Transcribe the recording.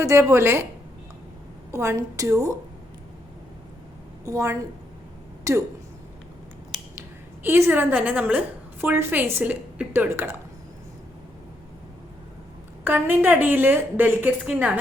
ഇതേപോലെ 1 2 1 2 ഈ സിറം തന്നെ നമ്മൾ ഫുൾ ഫേസിൽ ഇട്ട് കൊടുക്കണം. കണ്ണിൻ്റെ അടിയിൽ ഡെലിക്കേറ്റ് സ്കിന്നാണ്.